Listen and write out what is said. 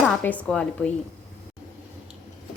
ఆపేసుకోవాలి పొయ్యి.